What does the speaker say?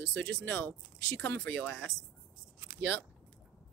So just know she coming for your ass. Yep.